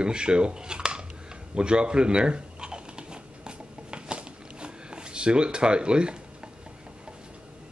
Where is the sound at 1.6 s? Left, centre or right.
Right.